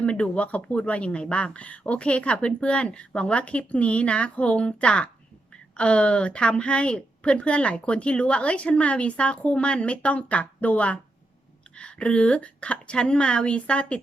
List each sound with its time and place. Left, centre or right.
0.0 s a woman's voice: left